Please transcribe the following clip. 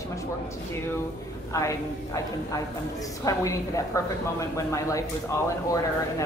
Too much work to do. I'm just kind of waiting for that perfect moment when my life was all in order and that.